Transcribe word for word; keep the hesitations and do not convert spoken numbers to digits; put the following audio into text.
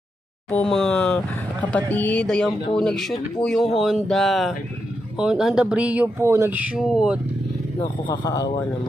Po mga kapatid, ayan po, nag-shoot po yung Honda. Honda Brio po, nag-shoot. Naku, kakaawa naman.